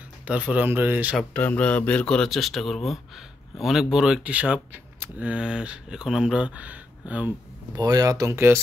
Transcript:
তারপরে আমরা এই সাপটা আমরা বের করার চেষ্টা করব। অনেক বড় একটি সাপ। এখন আমরা ভয় আতঙ্কে আছি।